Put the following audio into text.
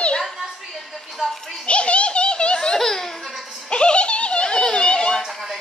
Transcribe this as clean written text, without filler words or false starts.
Bel Nasri dan juga Fiza Friz.